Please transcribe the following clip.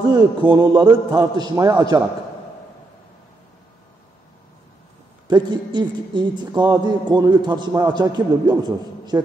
Konuları tartışmaya açarak. Peki ilk itikadi konuyu tartışmaya açan kimdir biliyor musunuz? Şeyh.